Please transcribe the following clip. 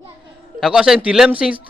Lah kok sing dilem sing.